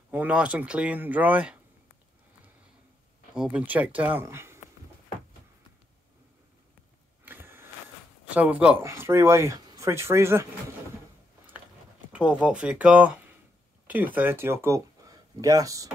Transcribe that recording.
All nice and clean, dry. All been checked out. So we've got three-way fridge freezer, 12 volt for your car, 230 hook up, gas.